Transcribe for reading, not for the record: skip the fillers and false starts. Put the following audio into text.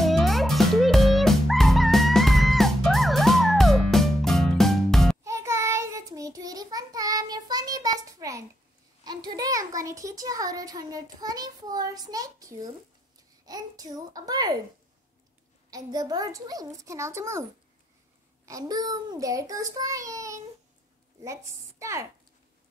It's Tweety Funtime! Woohoo! Hey guys, it's me, Tweety Funtime, your funny best friend. And today I'm going to teach you how to turn your 24 snake cube into a bird. And the bird's wings can also move. And boom, there it goes flying. Let's start.